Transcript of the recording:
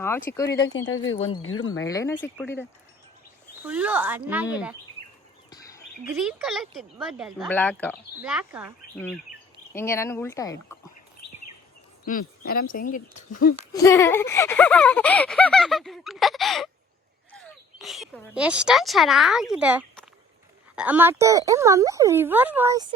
ನಾವು ಚಿಕ್ಕವರಿದ್ದಾಗ ತಿಂತಾ ಇದ್ವಿ. ಒಂದು ಗಿಡ ಮೆಳ್ಳೆನೇ ಸಿಕ್ಬಿಟ್ಟಿದೆ. Full ಹಣ್ಣಾಗಿದೆ. Green colour ತಿನ್ಬೋದಲ್ವಾ? Black. Black. ಹಿಂಗೆ ನನಗೆ ಉಲ್ಟಾ ಹಿಡ್ಕೊ. ಆರಾಮ್ಸೆ ಹೆಂಗಿತ್ತು? ಎಷ್ಟೊಂದು ಚೆನ್ನಾಗಿದೆ. ಮತ್ತೆ mummy, river voice.